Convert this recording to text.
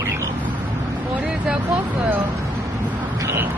머리를 제가 꼬았어요.